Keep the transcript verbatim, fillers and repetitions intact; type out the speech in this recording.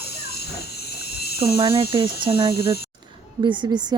ತುಂಬಾ ಟೇಸ್ಟ್ ಚೆನ್ನಾಗಿರುತ್ತೆ. ಬಿಸಿ ಬಿಸಿ.